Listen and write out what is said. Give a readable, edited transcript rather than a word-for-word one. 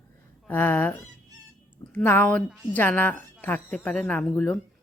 নাও জানা থাকতে পারে নামগুলো।